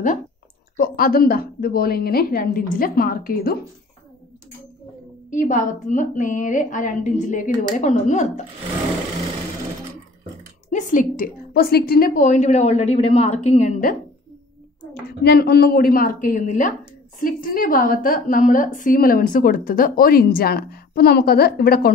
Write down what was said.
അപ്പോൾ അതും ദാ ഇതുപോലെ ഇങ്ങനെ 2 ഇഞ്ചിൽ മാർക്ക് ചെയ്തു. ഈ ഭാഗത്തുനിന്ന് നേരെ ആ 2 ഇഞ്ചിലേക്ക് ഇതുപോലെ കൊണ്ടുവന്ന് നിർത്താം. ഇനി സ്ലിറ്റ്. അപ്പോൾ സ്ലിറ്റിന്റെ പോയിന്റ് ഇവിടെ ഓൾറെഡി ഇവിടെ മാർക്കിംഗ് ഉണ്ട്, ഞാൻ ഒന്നും കൂടി മാർക്ക് ചെയ്യുന്നില്ല. സ്ലിറ്റിന്റെ ഭാഗത്ത് നമ്മൾ സീം അലവൻസ് കൊടുത്തത് 1 ഇഞ്ചാണ്. അപ്പോൾ നമുക്കത് ഇവിടെ